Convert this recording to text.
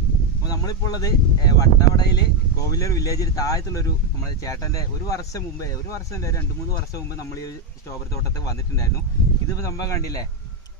അപ്പോൾ നമ്മളിപ്പോൾ ഉള്ളത് വട്ടവടയിലെ കോവിലൂർ വില്ലേജിൽ താഴത്തുള്ളൊരു നമ്മളെ ചേട്ടന്റെ ഒരു വർഷം മുമ്പേ, ഒരു വർഷം അല്ല, 2-3 വർഷം മുമ്പ് നമ്മൾ ഈ സ്ട്രോബെറി തോട്ടത്തിൽ വന്നിട്ടുണ്ടായിരുന്നു. ഇതിപ്പോൾ സംഭവം കണ്ടില്ലേ?